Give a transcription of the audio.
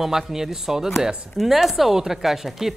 Uma maquininha de solda dessa. Nessa outra caixa aqui